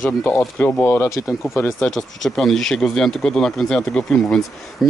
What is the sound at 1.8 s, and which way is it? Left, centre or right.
Speech, centre.